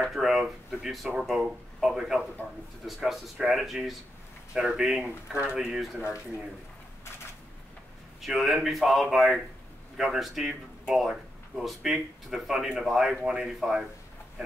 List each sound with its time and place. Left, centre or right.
0.1 s a sound: centre
0.4 s speech: centre
5.0 s speech: right
8.2 s a man's voice: centre